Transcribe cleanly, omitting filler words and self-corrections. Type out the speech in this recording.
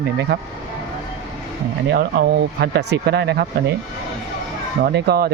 เห็นไหมครับ อันนี้เอา1080ก็ได้นะครับ อันนี้ เนาะนี่ก็